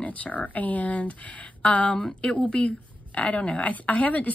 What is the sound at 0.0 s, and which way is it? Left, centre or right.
A woman's voice, left.